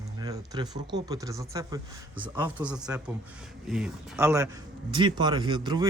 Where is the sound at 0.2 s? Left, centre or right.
Centre.